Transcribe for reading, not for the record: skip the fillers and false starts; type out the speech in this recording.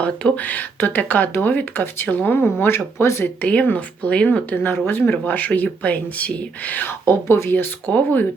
То така довідка в цілому може позитивно вплинути на розмір вашої пенсії. Обов'язковою.